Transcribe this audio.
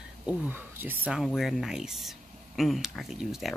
Ooh, just somewhere nice. I could use that.